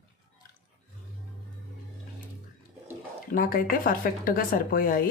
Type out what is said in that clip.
నాకైతే పర్ఫెక్ట్గా సరిపోయాయి.